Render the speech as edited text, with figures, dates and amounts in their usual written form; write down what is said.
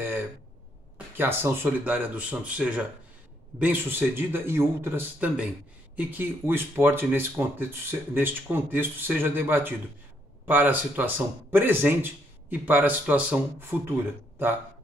Que a ação solidária do Santos seja bem sucedida e outras também. E que o esporte neste contexto seja debatido para a situação presente e para a situação futura, tá?